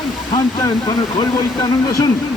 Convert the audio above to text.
한자 현판을 걸고 있다는 것은.